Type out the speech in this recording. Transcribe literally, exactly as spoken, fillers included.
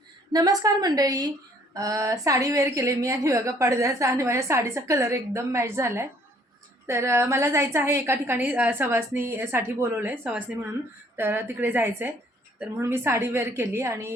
नमस्कार मंडळी, अ, साडी वेअर केले मी आणि बघा पडद्याचा आणि माझ्या साडीचा कलर एकदम मॅच झाला आहे. तर अ, मला जायचं आहे एका ठिकाणी, अ, सवासणीसाठी बोलवलं आहे, सवासणी म्हणून, तर तिकडे जायचं आहे. तर म्हणून मी साडी वेअर केली आणि.